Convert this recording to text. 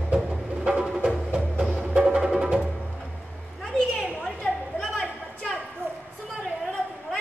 ನನಗೆ ಮಾನಿಟರ್ ಮೊದಲ ಬಾರಿ ಪರಿಚಯ ಆಗಿದ್ದು ಸುಮಾರು 2 ತಿಂಗಳ.